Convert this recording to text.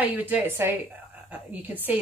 You would do it so you can see.